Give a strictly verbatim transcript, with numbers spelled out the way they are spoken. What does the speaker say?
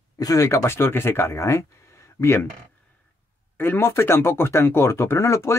Eso es el capacitor que se carga, ¿eh? Bien. El MOSFET tampoco está en corto, pero no lo podemos.